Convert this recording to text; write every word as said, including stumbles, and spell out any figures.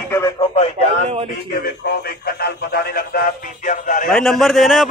पालने वाली चीज़ है। भाई नंबर देना है।